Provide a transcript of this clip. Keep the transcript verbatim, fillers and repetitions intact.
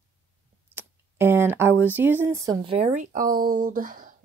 And I was using some very old